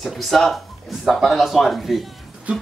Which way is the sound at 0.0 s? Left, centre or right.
Centre.